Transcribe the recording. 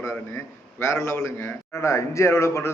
போறாருன்னு. வேற லெவலுங்க. என்னடா இஞ்சி அறுவடை பண்றது.